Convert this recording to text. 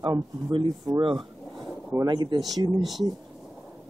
I'm really for real. When I get that shooting and shit,